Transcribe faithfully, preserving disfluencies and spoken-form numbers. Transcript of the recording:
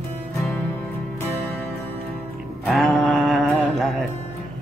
In my life.